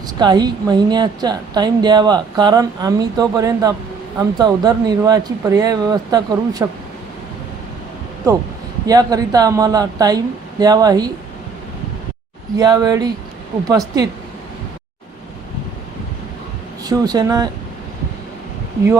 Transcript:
काही महिन्याचा टाईम द्यावा, कारण आम्ही तोपर्यंत आमचा उदरनिर्वाहाची पर्याय व्यवस्था करू शकतो. याकरिता आम्हाला टाईम द्यावा. ही यावेळी उपस्थित शिवसेना युवा.